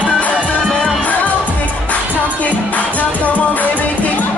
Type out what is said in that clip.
Now kick, now kick, now come on, baby, kick.